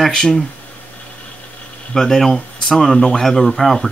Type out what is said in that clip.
Protection, but they don't. Some of them don't have overpower.